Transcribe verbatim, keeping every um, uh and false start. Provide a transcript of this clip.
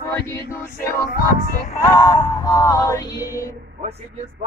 Господи, души усопших раб Твоих. Пощади.